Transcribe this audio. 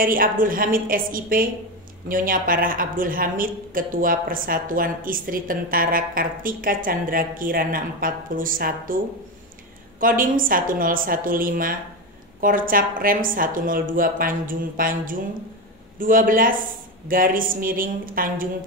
Abdul Hamid SIP, Nyonya Parah Abdul Hamid, Ketua Persatuan Istri Tentara Kartika Chandra Kirana 41, Kodim 1015, Korcab Rem 102 Panjung Panjung, 12 garis miring Tanjung.